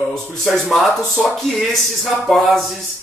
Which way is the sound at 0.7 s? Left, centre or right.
Centre.